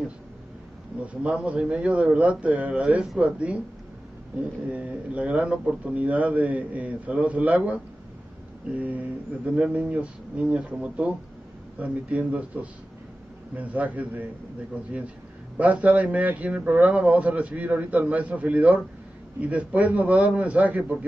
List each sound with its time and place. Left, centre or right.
1.0 s a man's voice: centre
4.6 s a man's voice: centre
15.5 s a man's voice: centre